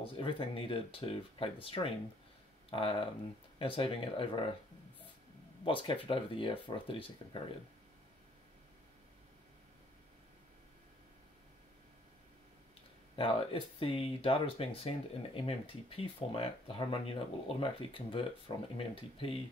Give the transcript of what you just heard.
Everything needed to play the stream, and saving it over what's captured over the air for a 30-second period. Now, if the data is being sent in MMTP format, the home run unit will automatically convert from MMTP